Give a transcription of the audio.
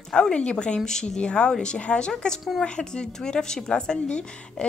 اولا اللي بغى يمشي ليها ولا شي حاجة، كتكون واحد الدويره في شي بلاصة اللي.